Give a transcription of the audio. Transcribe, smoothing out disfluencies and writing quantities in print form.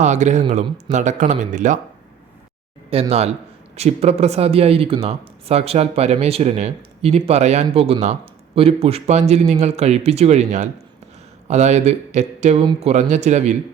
ആഗ്രഹങ്ങളും നടക്കണമെന്നില്ല. എന്നാൽ ക്ഷിപ്രപ്രസാദിയായിരിക്കുന്ന സാക്ഷാൽ പരമേശ്വരന് ഇനി പറയാൻ പോകുന്ന ഒരു പുഷ്പാഞ്ജലി നിങ്ങൾ കഴിപ്പിച്ചു കഴിഞ്ഞാൽ, അതായത് ഏറ്റവും കുറഞ്ഞ ചിലവിൽ.